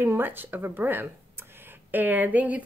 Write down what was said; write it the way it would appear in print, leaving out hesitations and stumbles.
Much of a brim. And then you've